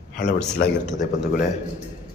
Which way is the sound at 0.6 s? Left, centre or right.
Left.